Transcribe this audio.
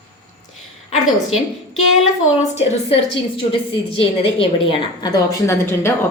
അടുത്ത question, Kerala forest research institute സ്ഥിതി ചെയ്യുന്നത് എവിടെയാണ്? അത് ഓപ്ഷൻ തന്നിട്ടുണ്ട്.